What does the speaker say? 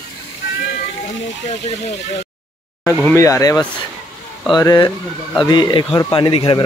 घूमे जा रहे हैं बस। और अभी एक और पानी दिख रहा है मेरे।